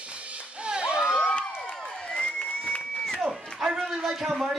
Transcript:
So, I really like how Marty